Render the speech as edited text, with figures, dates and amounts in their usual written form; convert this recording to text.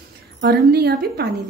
और हमने यहाँ पे पानी।